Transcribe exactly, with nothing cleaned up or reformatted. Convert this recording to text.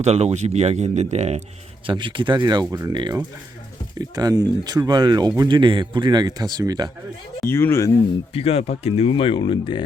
달라고 지금 이야기했는데 잠시 기다리라고 그러네요. 일단 출발 오 분 전에 불이 나게 탔습니다. 이유는 비가 밖에 너무 많이 오는데.